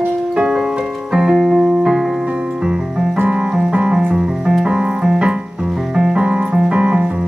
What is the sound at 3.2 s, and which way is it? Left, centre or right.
Music, centre.